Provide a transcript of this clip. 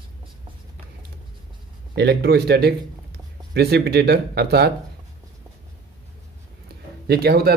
Electrostatic precipitator अर्थात ये क्या होता है?